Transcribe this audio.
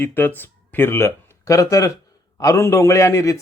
तिथंच फिरलं. खरं तर अरुण डोंगळे आणि.